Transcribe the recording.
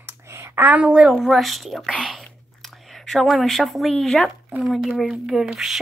I'm a little rusty, okay? So let me shuffle these up. I'm gonna give it a good